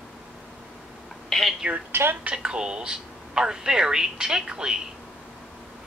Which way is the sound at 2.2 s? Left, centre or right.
Centre.